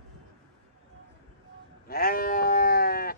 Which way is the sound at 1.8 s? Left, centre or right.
Left.